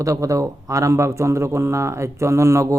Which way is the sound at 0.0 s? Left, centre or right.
Right.